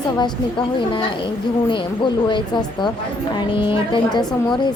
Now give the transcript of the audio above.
सवाष्णी का होईना घेऊन बोलवायचं असतं आणि त्यांच्यासमोर हे.